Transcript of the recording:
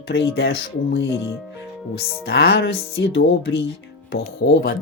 Прийдеш у мирі, у старості добрій похований.